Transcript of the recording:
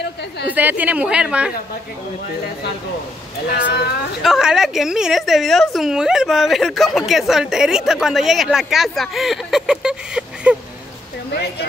Usted ya tiene mujer, va. Ojalá que mire este video su mujer, va a ver como que solterito cuando llegue a la casa. Pero mire,